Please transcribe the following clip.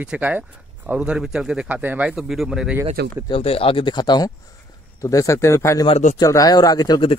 पीछे का है और उधर भी चल के दिखाते हैं भाई। तो वीडियो बने रहिएगा, चलते चलते आगे दिखाता हूँ। तो देख सकते हैं फाइनली हमारा दोस्त चल रहा है और आगे चल के।